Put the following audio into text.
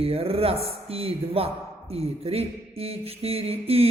Раз, и два, и три, и четыре, и.